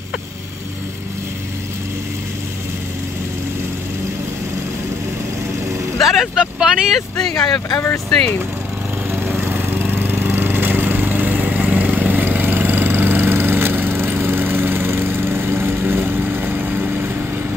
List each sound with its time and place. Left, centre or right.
5.9 s speech: centre
6.3 s speech: centre
7.2 s speech: centre
9.1 s a sound: right